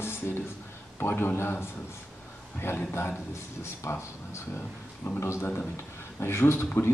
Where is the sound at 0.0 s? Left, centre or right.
Left.